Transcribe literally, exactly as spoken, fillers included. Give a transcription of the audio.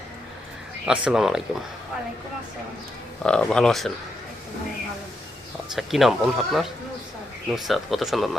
আসসালামু আলাইকুম। ওয়ালাইকুম আসসালাম। আহ, ভালো আছেন? এই তো ভাইয়া, ভালো। আচ্ছা, কি নাম বোন আপনার? নুসরাত। নুসরাত, কত সুন্দর নাম।